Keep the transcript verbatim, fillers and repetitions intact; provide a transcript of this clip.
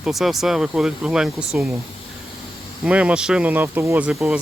То це все виходить в кругленьку суму. Ми машину на автовозі повеземо.